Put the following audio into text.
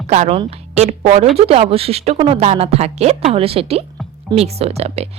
কারণ এরপরেও যদি অবশিষ্ট কোনো দানা থাকে তাহলে সেটি মিক্স হয়ে যাবে।